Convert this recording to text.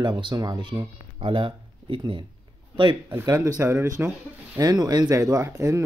مقسومة على شنو؟ على 2. طيب، الكلام ده بيساوي لنا شنو؟ N و N زائد 1 N.